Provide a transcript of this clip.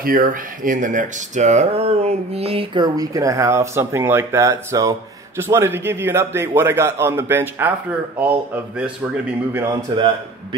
Here in the next week or week and a half, something like that. So just wanted to give you an update what I got on the bench. After all of this, we're going to be moving on to that